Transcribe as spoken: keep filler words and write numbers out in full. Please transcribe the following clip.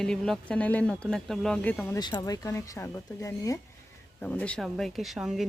Daily blog চ্যানেলে নতুন একটা ব্লগে তোমাদের সবাইকে অনেক স্বাগত জানিয়ে তোমাদের সবাইকে সঙ্গে।